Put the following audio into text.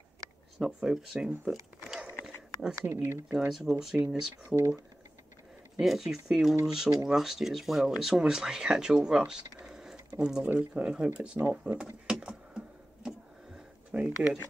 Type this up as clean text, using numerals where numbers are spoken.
It's not focusing, but I think you guys have all seen this before. It actually feels all rusty as well. It's almost like actual rust on the loco. I hope it's not, but it's very good.